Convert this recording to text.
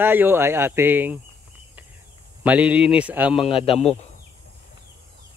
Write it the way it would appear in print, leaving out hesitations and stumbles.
Tayo ay ating malilinis ang mga damo.